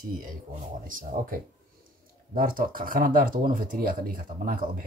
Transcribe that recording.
T ay ku noqonaysaa. Okay, daarto kana daarto 1 over 3 aa ka dhigi kartaa, banaanka u bixi.